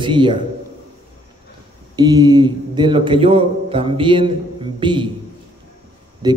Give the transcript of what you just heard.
Decía, y de lo que yo también vi, de